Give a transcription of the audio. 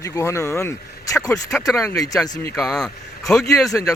가지고 하는 차콜 스타트라는 거 있지 않습니까? 거기에서 이제.